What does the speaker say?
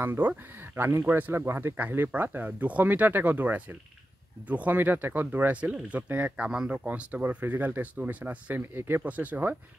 দৌৰ ৰানিং কৰাইছিলে Guwahati কাহিলীপাৰাত, 200 metre ট্ৰেকত দৌৰাইছিল, 200 metre ট্ৰেকত দৌৰাইছিল, য'ত নেকি commando constable physical টেষ্টটোৰ নিচিনা ছেইম একেই প্ৰচেছে হয়।